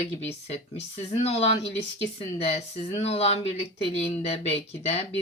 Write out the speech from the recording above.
Gibi hissetmiş. Sizinle olan ilişkisinde, sizinle olan birlikteliğinde belki de bir